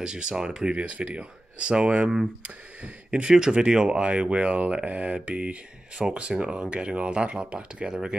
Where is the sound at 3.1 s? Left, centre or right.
Centre.